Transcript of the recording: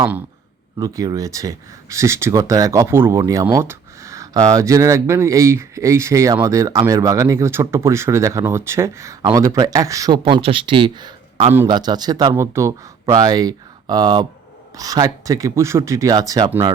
আম লুকিয়ে রয়েছে। সৃষ্টিকর্তার এক অপূর্ব নিয়ামত। জেনে রাখবেন, এই সেই আমাদের আমের বাগান। এখানে ছোট্ট পরিসরে দেখানো হচ্ছে। আমাদের প্রায় 150টি আম গাছ আছে, তার মধ্যে প্রায় 60 থেকে 65টি আছে আপনার।